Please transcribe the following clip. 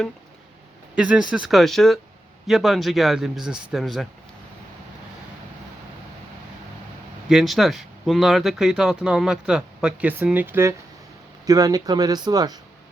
İzinsiz karşı yabancı geldi bizim sitemize. Gençler, bunlar da kayıt altına almakta. Bak kesinlikle güvenlik kamerası var.